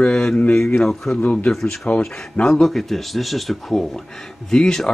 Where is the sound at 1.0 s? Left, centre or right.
Centre.